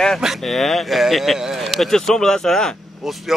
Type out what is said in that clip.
É. Vai ter sombra lá, será?